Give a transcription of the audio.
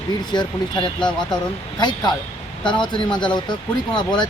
बीड शहर पोलीस ठाण्यातलं वातावरण काही काळ तणावाचं निर्माण झालं होतं. कोणी कोणाला बोलायचं.